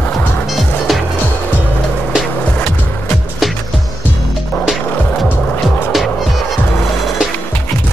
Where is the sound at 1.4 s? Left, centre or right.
Left.